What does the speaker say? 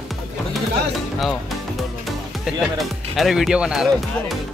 हाँ। अरे वीडियो बना रहा हूँ।